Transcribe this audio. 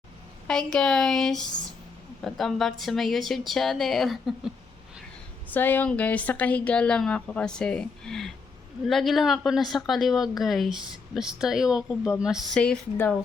Hi guys! Welcome back to my YouTube channel. So ayun guys, nakahiga lang ako kasi lagi lang ako nasa kaliwa, guys. Basta iwan ko ba, mas safe daw.